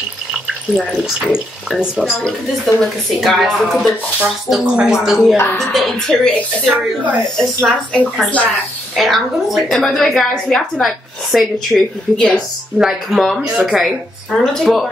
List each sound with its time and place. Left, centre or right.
0.7 s a woman's voice: centre
6.6 s speech: centre
7.3 s a woman's voice: centre